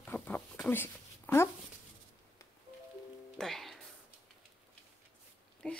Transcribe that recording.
Hop, hop, kom eens. Hop. Daar. Die